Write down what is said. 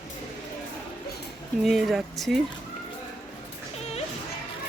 নিয়ে যাচ্ছি।